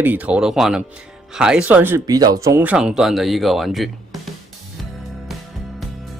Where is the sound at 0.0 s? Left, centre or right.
Centre.